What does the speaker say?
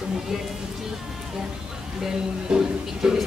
Kemudian fikih ya, dan fikih.